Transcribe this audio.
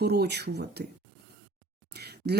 Скорочувати. Для